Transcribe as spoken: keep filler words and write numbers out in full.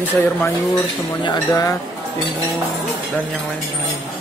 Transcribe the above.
Ini sayur mayur semuanya ada, timun dan yang lain-lain.